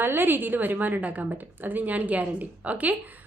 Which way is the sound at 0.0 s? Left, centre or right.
Right.